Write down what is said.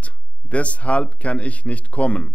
Deshalb kann ich nicht kommen.